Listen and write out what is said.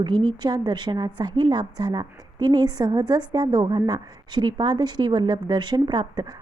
योगिनीच्या दर्शनाचाही लाभ झाला. तिने सहजच त्या दोघांना श्रीपाद श्रीवल्लभ दर्शन प्राप्त.